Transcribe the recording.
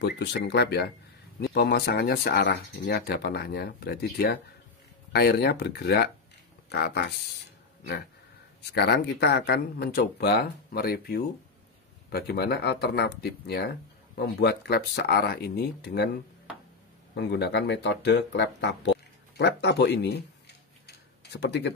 Thyssenklep ya. Ini pemasangannya searah, ini ada panahnya, berarti dia airnya bergerak ke atas. Nah, sekarang kita akan mencoba mereview bagaimana alternatifnya membuat klep searah ini dengan menggunakan metode klep tabok. Klep tabok ini seperti kita